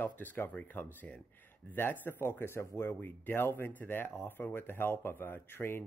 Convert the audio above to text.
Self-discovery comes in. That's the focus of where we delve into that, often with the help of a trained